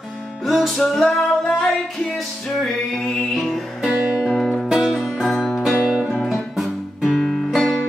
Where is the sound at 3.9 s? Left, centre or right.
Right.